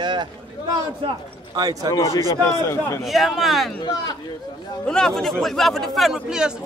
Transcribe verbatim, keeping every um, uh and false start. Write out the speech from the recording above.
Dancer. Alright, so big up yourself, you know. Yeah, man. We have to, we have to defend the place.